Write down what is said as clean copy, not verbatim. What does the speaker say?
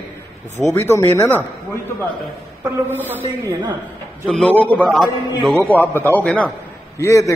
वो भी तो मेन है ना। वही तो बात है, पर लोगों को पता ही नहीं है ना। तो लोगों को आप बताओगे ना। ये।